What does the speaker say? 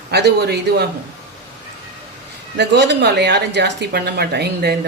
அது ஒரு இதுவாகும். இந்த கோதுமை மாவில் யாரும் ஜாஸ்தி பண்ண மாட்டாங்க. இந்த